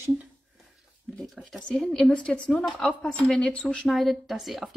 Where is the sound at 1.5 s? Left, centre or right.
Centre.